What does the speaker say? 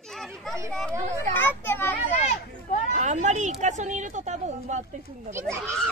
あんまり一箇所にいると多分埋まってくんだろう。